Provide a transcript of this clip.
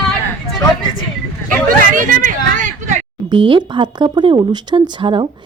একটু দাঁড়িয়ে যাবে? বিয়ের ভাত কাপড়ের অনুষ্ঠান ছাড়াও।